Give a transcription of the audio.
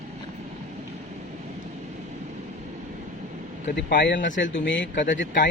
कधी पाहिलं नसेल तुम्ही कदाचित. काही.